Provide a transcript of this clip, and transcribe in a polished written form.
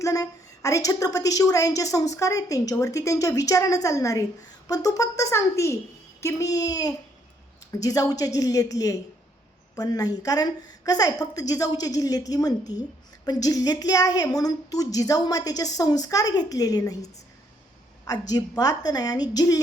नाही. अरे, छत्रपती शिवरायांचे संस्कार आहेत त्यांच्यावरती, त्यांच्या विचारानं चालणार आहेत. पण तू फक्त सांगती की मी जिजाऊच्या जिल्ह्यातली आहे, पण नाही. कारण कसं आहे, फक्त जिजाऊच्या जिल्ह्यातली म्हणती, पण जिल्ह्यातली आहे म्हणून तू जिजाऊ मातेचे संस्कार घेतलेले नाहीच, अजिबात नाही. आणि जिल्ह्या.